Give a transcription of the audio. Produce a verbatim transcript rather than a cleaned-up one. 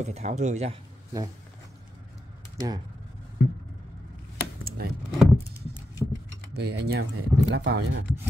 Phải tháo rời ra này nha. Này, về anh em hãy tự lắp vào nhé.